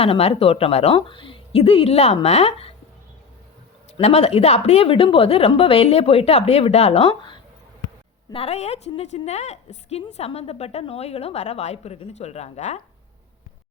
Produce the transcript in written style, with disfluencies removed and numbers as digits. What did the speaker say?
மாதிரி தோற்றம் வரும். இது இல்லாமல் நம்ம இதை அப்படியே விடும்போது ரொம்ப வெயிலே போயிட்டு அப்படியே விடாலும் நிறைய சின்ன சின்ன ஸ்கின் சம்மந்தப்பட்ட நோய்களும் வர வாய்ப்பு இருக்குன்னு சொல்கிறாங்க.